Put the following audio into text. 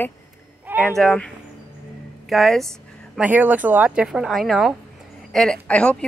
And, guys, my hair looks a lot different, I know. And I hope you